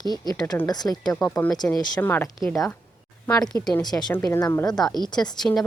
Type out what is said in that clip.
ഇട്ടിട്ടുണ്ട്. സ്ലിറ്റൊക്കെ ഒപ്പം വെച്ചതിന് ശേഷം മടക്കിയിടുക. മടക്കിയിട്ടതിന് ശേഷം പിന്നെ നമ്മൾ ഈ ചെസ്റ്റിന്റെ.